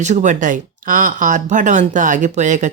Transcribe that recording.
విరుచుకుపడ్డాయి. ఆ ఆర్భాటం అంతా ఆగిపోయాక.